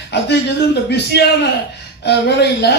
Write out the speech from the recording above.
அது இது இந்த பிஸியான வேலையில்.